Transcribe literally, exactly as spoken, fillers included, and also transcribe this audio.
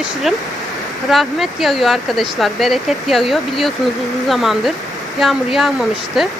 Arkadaşlarım, rahmet yağıyor arkadaşlar. Bereket yağıyor. Biliyorsunuz uzun zamandır yağmur yağmamıştı.